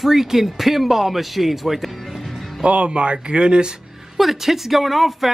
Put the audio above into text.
Freaking pinball machines. Wait. Oh my goodness. What the tits is going on, fat?